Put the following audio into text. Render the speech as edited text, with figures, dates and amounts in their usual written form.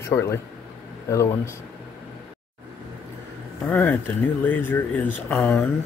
Shortly. The other ones. Alright, the new laser is on.